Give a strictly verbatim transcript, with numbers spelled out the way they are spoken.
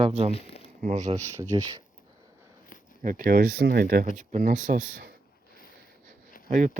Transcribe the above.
Sprawdzam, może jeszcze gdzieś jakiegoś znajdę, choćby na sos. A jutro.